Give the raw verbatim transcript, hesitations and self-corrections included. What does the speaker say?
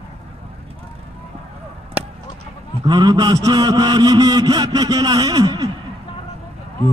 एक और उम्दा स्ट्रोक और ये भी गैप में खेला है।